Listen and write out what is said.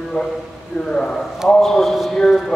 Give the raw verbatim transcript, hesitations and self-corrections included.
But your uh, power source is here.